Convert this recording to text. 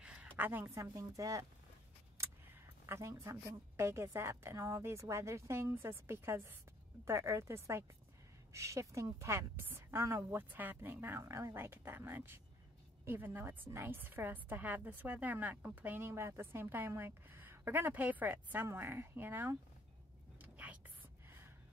I think something's up. I think something big is up, and all these weather things is because the earth is like shifting temps. I don't know what's happening, but I don't really like it that much. Even though it's nice for us to have this weather, I'm not complaining, but at the same time, like, we're gonna pay for it somewhere, you know? Yikes.